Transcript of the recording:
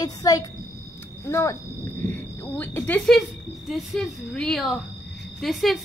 It's like, no, this is real. This is